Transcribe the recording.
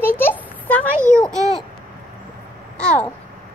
I just saw you and... Oh.